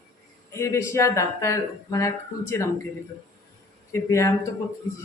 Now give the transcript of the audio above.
এর বেশি আর ডাক্তার মানে আর খুলছে না মুখের ভিতর। সে ব্যায়াম তো করতে দিচ্ছি।